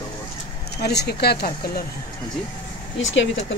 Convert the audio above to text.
और इसके क्या था कलर है? हाँ जी। इसके अभी तक।